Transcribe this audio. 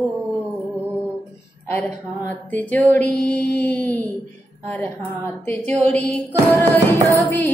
আর हाथ जोड़ी, আর हाथ जोड़ी करई।